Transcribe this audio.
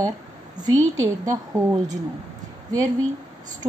We take the whole genome, where we store.